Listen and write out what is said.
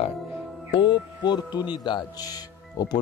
Oportunidade.